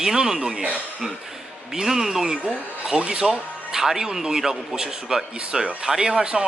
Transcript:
미는 운동이에요. 미는 운동이고 거기서 다리 운동이라고 보실 수가 있어요. 다리의 활성화.